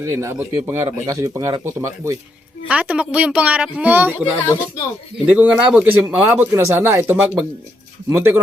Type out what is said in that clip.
Naabot ko yung pangarap. Kasi yung pangarap ko tumakbo eh. Ah, tumakbo yung pangarap mo. Hindi ko naabot. Hindi ko nga naabot kasi maabot ko na sana. Eh, tumakbo. Muntik ko.